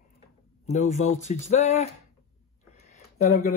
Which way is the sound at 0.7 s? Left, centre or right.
Left.